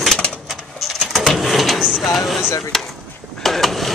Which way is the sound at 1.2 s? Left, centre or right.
Centre.